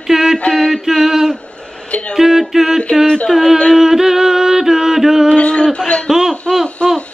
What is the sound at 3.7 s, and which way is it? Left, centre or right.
Music, centre.